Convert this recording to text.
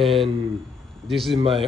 And this is my